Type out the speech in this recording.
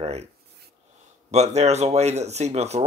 Right. But there's a way that seemeth